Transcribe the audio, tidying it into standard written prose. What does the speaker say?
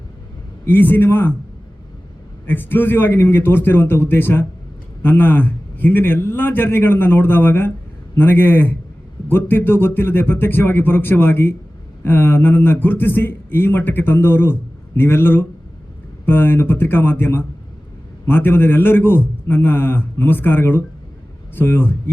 ಈ cinema exclusive ಆಗಿ ನಿಮಗೆ ತೋರಿಸ್ತಿರುವಂಥ ಉದ್ದೇಶ, ನನ್ನ ಹಿಂದಿನ ಎಲ್ಲ ಜರ್ನಿಗಳನ್ನು ನೋಡಿದವಾಗ ನನಗೆ ಗೊತ್ತಿದ್ದು ಗೊತ್ತಿಲ್ಲದೆ ಪ್ರತ್ಯಕ್ಷವಾಗಿ ಪರೋಕ್ಷವಾಗಿ ನನ್ನನ್ನು ಗುರುತಿಸಿ ಈ ಮಟ್ಟಕ್ಕೆ ತಂದವರು ನೀವೆಲ್ಲರೂ. ಏನು ಪತ್ರಿಕಾ ಮಾಧ್ಯಮದ ಎಲ್ಲರಿಗೂ ನನ್ನ ನಮಸ್ಕಾರಗಳು. ಸೊ.